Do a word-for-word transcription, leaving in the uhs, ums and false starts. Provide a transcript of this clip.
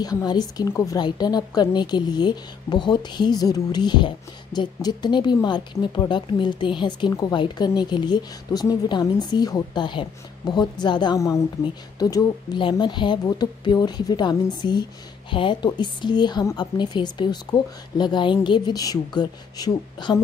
हमारी स्किन को brighten up करने के लिए बहुत ही ज़रूरी है। जितने भी मार्केट में प्रोडक्ट मिलते हैं स्किन को वाइट करने के लिए, तो उसमें विटामिन सी होता है बहुत ज़्यादा अमाउंट में। तो जो लेमन है वो तो प्योर ही विटामिन सी है, तो इसलिए हम अपने फेस पे उसको लगाएंगे विद शुगर। हम।